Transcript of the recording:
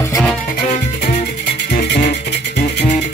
(no speech)